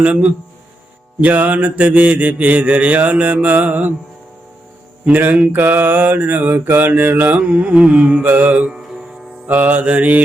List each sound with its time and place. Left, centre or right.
0.0 s mantra: right
5.0 s mantra: right
7.3 s mantra: centre